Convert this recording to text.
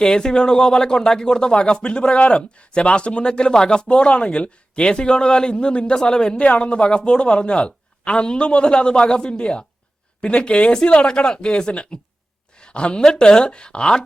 KC വേണുഗോപാലൊക്കെ ഉണ്ടാക്കി കൊടുത്ത വഖഫ് bill പ്രകാരം സെബാസ്റ്റ്യൻ പുന്നക്കൽ വഖഫ് ബോർഡാണെങ്കിൽ KC Venugopal ഇന്ന് നിന്റെ സ്ഥലം എന്റെയാണെന്ന് വഖഫ് ബോർഡ് പറഞ്ഞാൽ അന്ന് മുതൽ അത് വഖഫിന്റെയാ. പിന്നെ കേസി നടക്കണം കേസിന്. എന്നിട്ട് ആ